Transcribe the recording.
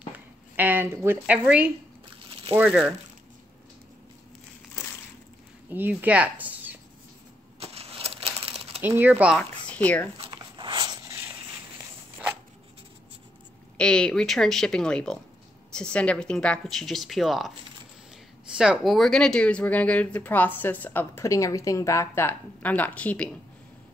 And with every order, you get in your box here a return shipping label to send everything back, which you just peel off. So what we're going to do is we're going to go through the process of putting everything back that I'm not keeping.